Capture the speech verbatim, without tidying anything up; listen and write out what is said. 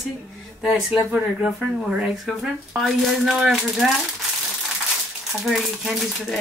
That I slept with her girlfriend or her ex-girlfriend. Oh, you guys know what I forgot? I forgot to get candies for the